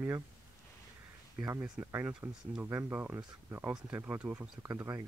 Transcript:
Mir. Wir haben jetzt den 21. November und es ist eine Außentemperatur von ca. 3.